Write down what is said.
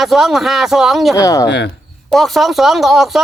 52 52 อยู่ เออ เออ ออก 22 ก็ออก